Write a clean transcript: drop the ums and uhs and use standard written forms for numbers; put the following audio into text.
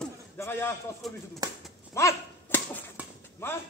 জায়গা যা, টস করবি শুধু। মার মার।